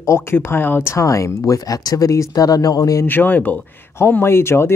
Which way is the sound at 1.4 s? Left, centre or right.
Left.